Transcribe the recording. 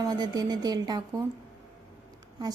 मदतीने तेल टाकून.